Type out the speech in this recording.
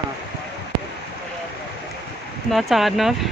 That's Arnav.